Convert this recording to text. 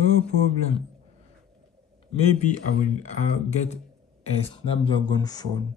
No problem. Maybe I will get a Snapdragon phone.